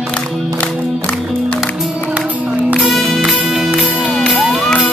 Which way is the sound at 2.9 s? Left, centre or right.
Centre.